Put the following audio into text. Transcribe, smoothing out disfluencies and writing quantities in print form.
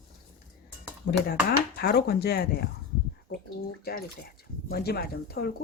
물에다가 바로 건져야 돼요. 꾹꾹 짜주셔야죠. 먼지만 좀 털고.